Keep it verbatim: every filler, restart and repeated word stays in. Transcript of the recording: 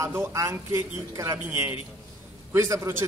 Anche i carabinieri. Questa procedura.